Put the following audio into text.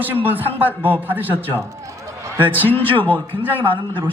오신 분 상 뭐 받으셨죠? 네, 진주 뭐 굉장히 많은 분들.